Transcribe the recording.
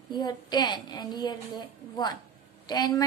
Here 10 and here 1. 10.